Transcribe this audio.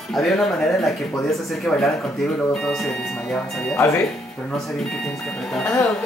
Había una manera en la que podías hacer que bailaran contigo y luego todos se desmayaban, ¿sabías? ¿Ah, sí? Pero no sé bien qué tienes que apretar.